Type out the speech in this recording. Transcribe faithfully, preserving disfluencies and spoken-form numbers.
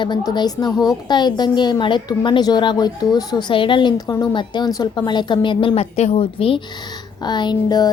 ಬಂತು ಗೈಸ್. ನಾವು ಹೋಗ್ತಾ ಇದ್ದಂಗೆ ಮಳೆ ತುಂಬಾ ಜೋರಾಗೋಯ್ತು. ಸೊ ಸೈಡಲ್ಲಿ ನಿಂತ್ಕೊಂಡು ಮತ್ತೆ ಒಂದು ಸ್ವಲ್ಪ ಮಳೆ ಕಮ್ಮಿ ಆದಮೇಲೆ ಮತ್ತೆ ಹೋದ್ವಿ. ಆ್ಯಂಡ್.